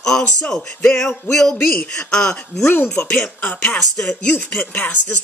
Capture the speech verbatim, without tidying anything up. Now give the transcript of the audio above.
Also, there will be uh, room for pimp, uh, pastor, youth pimp pastors.